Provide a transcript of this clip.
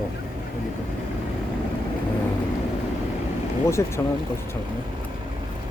여기도. 50,000원, 50,000원.